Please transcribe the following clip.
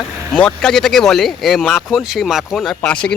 মটকা যেটাকে বলে মাখন, সেই মাখন। আর পাশে।